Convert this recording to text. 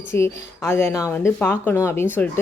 அதை நான் வந்து பார்க்கணும் அப்படின்னு சொல்லிட்டு.